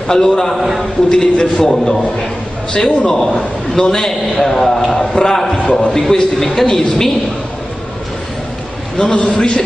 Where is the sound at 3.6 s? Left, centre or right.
Centre.